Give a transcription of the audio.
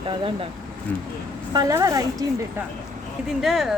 അതുണ്ടോ, പല വെറൈറ്റി ഉണ്ട് കേട്ടോ. ഇതിന്റെ.